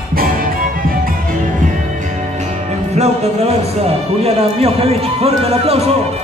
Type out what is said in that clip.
En flauta traversa, Juliana Miojevich. Fuerte el aplauso.